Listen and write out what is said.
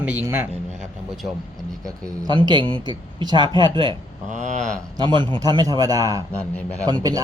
ไปยิงมาก เห็นไหมครับท่านผู้ชม อันนี้ก็คือ ท่านเก่งวิชาแพทย์ด้วย น้ำมนต์ของท่านไม่ธรรมดา นั่นเห็นไหมครับ คนเป็น